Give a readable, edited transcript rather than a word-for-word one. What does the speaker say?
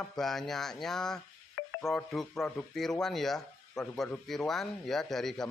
Banyaknya produk-produk tiruan ya, produk-produk tiruan ya dari